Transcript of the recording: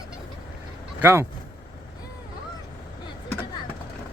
Come.